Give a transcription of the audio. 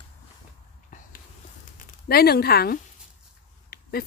ได้หนึ่งถัง ไป